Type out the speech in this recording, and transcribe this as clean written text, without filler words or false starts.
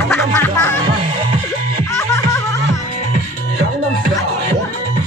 Gangnam Style.